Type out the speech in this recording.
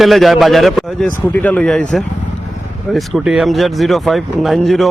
যায় বাজারে, যে স্কুটিটা লইয়া আইছে, স্কুটি MZ 05 90।